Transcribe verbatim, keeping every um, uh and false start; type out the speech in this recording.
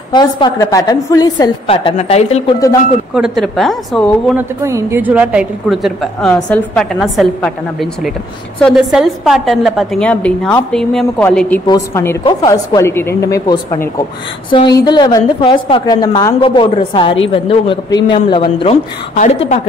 First பார்க்குற pattern fully self pattern. நான் title கொடுத்து தான் கொடுத்துருப்பேன். ஸோ ஒவ்வொன்றுத்துக்கும் இண்டிவிஜுவலாக டைட்டில் கொடுத்துருப்பேன், செல்ஃப் பேட்டர்னா செல்ஃப் பேட்டர்ன் அப்படின்னு சொல்லிட்டு. ஸோ அந்த செல்ஃப் பேட்டர்னில் பார்த்தீங்க அப்படின்னா premium quality post பண்ணியிருக்கோம், ஃபர்ஸ்ட் குவாலிட்டி ரெண்டுமே போஸ்ட் பண்ணியிருக்கோம். ஸோ இதில் வந்து ஃபர்ஸ்ட் பார்க்குற அந்த mango border saree வந்து உங்களுக்கு ப்ரீமியமில் வந்துடும். அடுத்து பார்க்குற